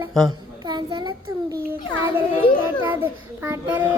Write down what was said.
കാഞ്ചലത്തുമ്പി കാതിൽ കേട്ടത് പാട്ടല്ല.